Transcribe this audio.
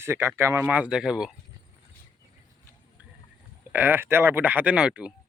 সে কাকা আমার মাছ দেখাবো। তেলাপুটা হাতে নাও একটু।